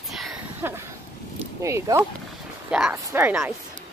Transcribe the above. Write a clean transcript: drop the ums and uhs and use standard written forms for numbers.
There you go. Yes, very nice.